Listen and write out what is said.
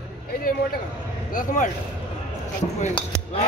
এই যে মোবাইলটা দাদা তোমার।